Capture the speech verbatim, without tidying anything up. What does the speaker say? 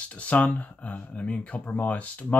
Son, uh, an immune compromised mother.